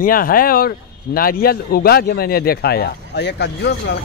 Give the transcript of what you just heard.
है और नारियल उगा के मैंने दिखाया। और ये कंजूस लड़का।